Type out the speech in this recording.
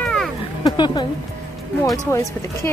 More toys for the kids.